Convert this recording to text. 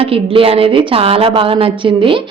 నాకు ఇడ్లీ అనేది చాలా బాగా నచ్చింది.